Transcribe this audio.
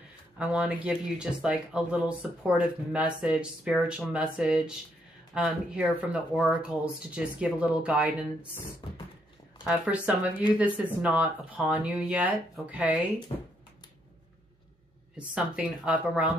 I want to give you just like a little supportive message, spiritual message here from the oracles to just give a little guidance. For some of you, this is not upon you yet, okay? It's something up around